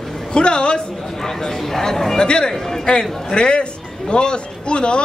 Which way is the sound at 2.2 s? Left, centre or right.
Left.